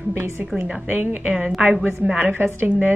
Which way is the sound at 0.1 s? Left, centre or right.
Right.